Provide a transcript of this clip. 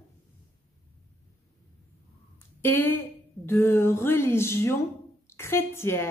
Est de religion chrétienne.